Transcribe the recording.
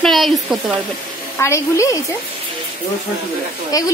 আপনারা ইউজ করতে পারবেন। আর এগুলি এই যে এগুলি।